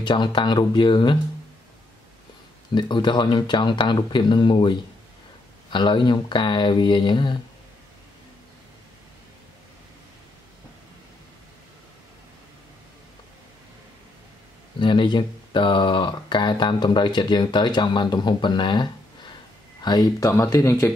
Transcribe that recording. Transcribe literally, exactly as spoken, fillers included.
ចង់តាំងរូបយើងឧទាហរណ៍ខ្ញុំចង់តាំងរូបភាពនឹងមួយឥឡូវខ្ញុំកែវាអញ្ចឹងណានេះយើងកែតាមតម្រូវចិត្តយើងទៅចង់បានទំហំប៉ុណ្ណាហើយបន្តមកទៀតយើងចុច។